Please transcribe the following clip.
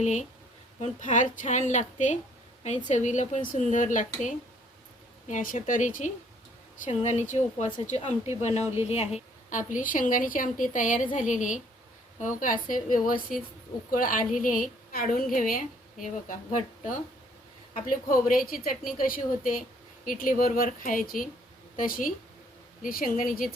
पण फार छान लागते आणि चवीला पण सुंदर लागते. मी अशा तऱ्हेची शेंगदाण्याची उपवासाची आमटी बनवलेली आहे. आपली शेंगदाण्याची आमटी तयार झालेली आहे. हो का, असं व्यवस्थित उकळ आलेली आहे. काढून घेऊया. हे बघा, घट्ट आपली खोबऱ्याची चटणी कशी होते इडलीबरोबर खायची, तशी आपली शेंगदाण्याची.